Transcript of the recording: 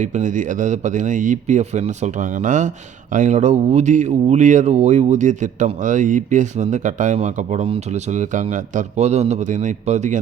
வைப்பு நிதி, அதாவது பார்த்திங்கன்னா இபிஎஃப் என்ன சொல்கிறாங்கன்னா, அவங்களோட ஊழியர் ஓய்வூதிய திட்டம், அதாவது இபிஎஸ் வந்து கட்டாயமாக்கப்படும்னு சொல்லியிருக்காங்க. தற்போது வந்து பார்த்திங்கன்னா இப்போதைக்கு.